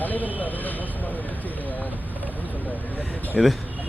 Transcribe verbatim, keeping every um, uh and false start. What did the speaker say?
இது.